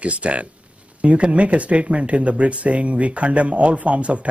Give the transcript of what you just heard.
Pakistan. You can make a statement in the BRICS saying we condemn all forms of